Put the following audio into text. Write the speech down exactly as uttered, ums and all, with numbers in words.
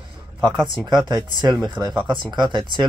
Фақат симкартаи Тисел мехӯрад, фақат симкартаи Тисел.